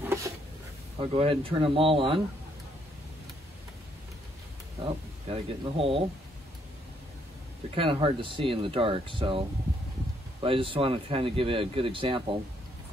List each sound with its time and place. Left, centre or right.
0.0 s a sound: centre
0.9 s speech: right
4.8 s speech: centre
7.7 s speech: centre
10.4 s speech: centre